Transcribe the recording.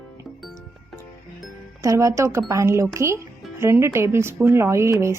తర్వాత ఒక ప్యాన్లోకి 2 టేబుల్ స్పూన్ల ఆయిల్ వేసి.